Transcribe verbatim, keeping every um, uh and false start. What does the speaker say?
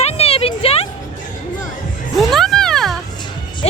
Sen neye bineceksin? Buna. Buna mı?